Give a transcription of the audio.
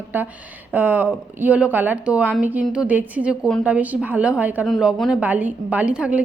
একটা yellow colour. তো আমি কিন্তু দেখছি যে কোনটা বেশি ভালো হয়, কারণ লবণে বালি বালি থাকলে।